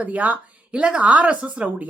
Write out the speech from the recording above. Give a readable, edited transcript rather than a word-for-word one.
இல்ல RSS ரவுடியா?